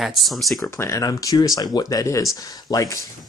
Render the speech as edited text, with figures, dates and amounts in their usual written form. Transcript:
Had some secret plan, and I'm curious like what that is. Like,